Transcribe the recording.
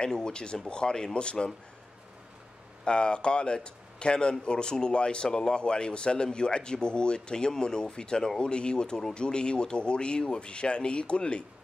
Anhu, which is in Bukhari and Muslim, قالت كان رسول الله صلى الله عليه وسلم يعجبه التيمن في تنعله وترجله وطهوره وفي شأنه كله.